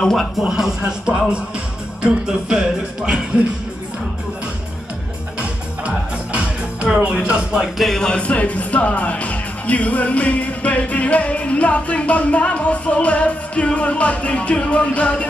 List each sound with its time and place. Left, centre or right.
0.0 s speech: centre
0.4 s speech: centre
5.4 s music: centre
7.0 s speech: centre
7.7 s speech: centre
8.1 s speech: left